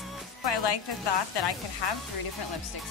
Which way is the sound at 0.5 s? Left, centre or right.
Left.